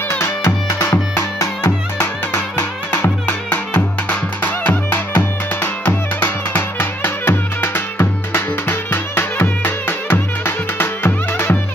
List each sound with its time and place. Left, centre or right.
0.2 s music: left